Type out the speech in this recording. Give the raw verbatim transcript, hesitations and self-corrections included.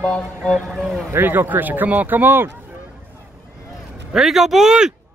There you go, Christian. Come on, come on. There you go, boy.